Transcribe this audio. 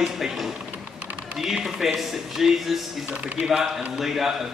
People, do you profess that Jesus is the forgiver and leader of